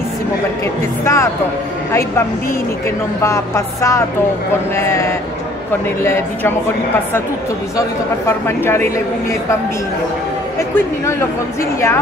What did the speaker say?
Perché è testato ai bambini, che non va passato con il, diciamo, con il passatutto di solito per far mangiare i legumi ai bambini, e quindi noi lo consigliamo.